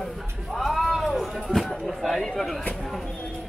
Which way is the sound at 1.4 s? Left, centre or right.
Centre.